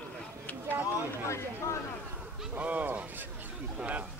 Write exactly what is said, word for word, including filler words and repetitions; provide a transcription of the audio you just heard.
O.